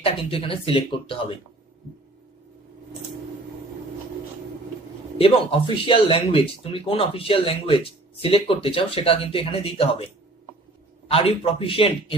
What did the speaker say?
এটা কিন্তু এখানে সিলেক্ট করতে হবে। এবং অফিসিয়াল ল্যাঙ্গুয়েজ, তুমি কোন official language select করতে চাও সেটা কিন্তু এখানে দিতে হবে। Are you proficient?